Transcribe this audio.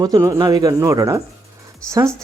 ಎಂಬುದನ್ನು ನಾವೀಗ ನೋಡೋಣ. ಸಂಸ್ಥೆ.